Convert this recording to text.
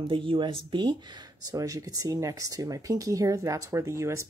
The USB. So as you can see next to my pinky here, that's where the USB